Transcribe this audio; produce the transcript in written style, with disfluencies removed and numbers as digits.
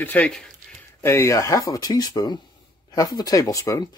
You take a half of a teaspoon, half of a tablespoon.